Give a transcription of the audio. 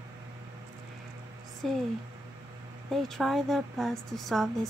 C. They try their best to solve this.